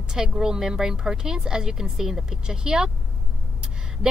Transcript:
Integral membrane proteins, as you can see in the picture here.